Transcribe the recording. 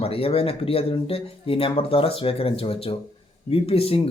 ఏవైనా ఫిర్యాదులుంటే ఈ నెంబర్ ద్వారా స్వీకరించవచ్చు. విపి సింగ్.